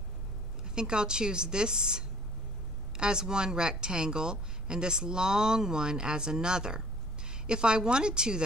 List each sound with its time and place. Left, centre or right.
0.7 s a woman's voice: right